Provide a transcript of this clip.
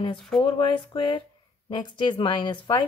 Minus 4y square. Next is minus 5.